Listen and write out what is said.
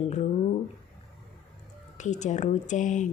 รู้ ที่จะรู้แจ้ง